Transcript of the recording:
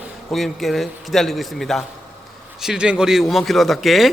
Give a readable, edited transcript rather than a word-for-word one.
고객님께 기다리고 있습니다. 실주행 거리 5만 킬로답게.